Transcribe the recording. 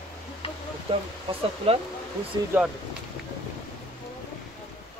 Ustam qassoblar. Bu seycardık.